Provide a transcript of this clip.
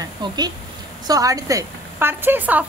Okay, so அடுத்து purchase of.